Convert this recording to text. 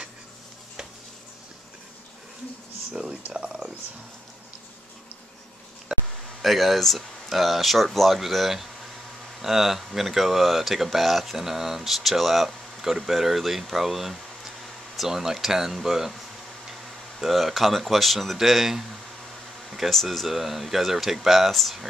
Silly dogs. Hey guys, short vlog today. I'm gonna go take a bath and just chill out, go to bed early probably. It's only like 10, but the comment question of the day, I guess, is you guys ever take baths?